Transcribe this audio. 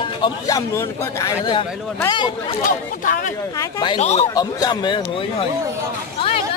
Ấm trăm luôn, có chạy nữa. Bay ngồi ấm trăm đấy thôi thôi.